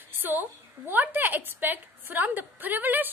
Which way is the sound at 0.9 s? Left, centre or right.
Right.